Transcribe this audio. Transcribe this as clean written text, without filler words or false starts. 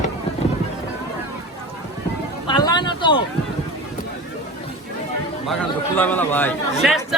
পারলা না তো। বাগান তো খোলামেলা ভাই। শেষ।